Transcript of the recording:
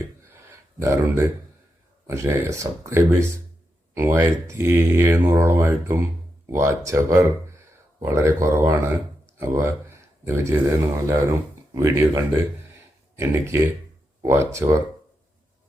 ഇടാറുണ്ട്. പക്ഷേ subscribers 3700-ഓളമായിട്ടും watch hour വളരെ കുറവാണ്. അപ്പോൾ ദയവ് ചെയ്ത് നിങ്ങളെല്ലാവരും വീഡിയോ കണ്ട് എനിക്ക് വാച്ചവർ.